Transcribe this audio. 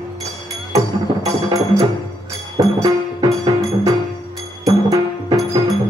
(no speech)